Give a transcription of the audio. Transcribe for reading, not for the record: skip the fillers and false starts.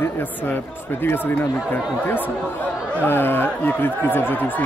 Essa perspectiva e essa dinâmica aconteça e acredito que os objetivos.